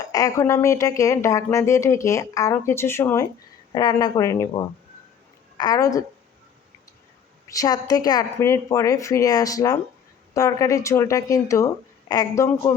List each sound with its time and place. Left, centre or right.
0.0 s a woman's voice: centre
7.4 s speech: centre